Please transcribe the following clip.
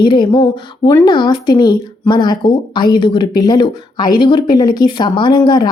మీరేమో ఉన్న ఆస్తిని మనకు 5 పిల్లలు, 5 పిల్లలకి సమానంగా.